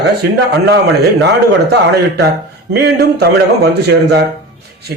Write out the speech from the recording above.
சின்ன அண்ணாமலையை நாடு கடத்த ஆணையிட்டார். மீண்டும் தமிழகம் வந்து சேர்ந்தார்.